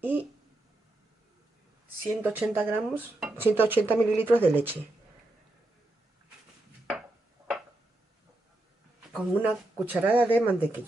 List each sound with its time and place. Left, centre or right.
0.0 s speech: centre
2.2 s speech: centre
6.9 s a sound: centre
9.1 s speech: centre